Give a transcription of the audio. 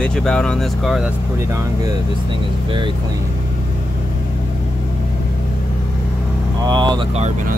Bitch about on this car, that's pretty darn good. This thing is very clean. All the carbon on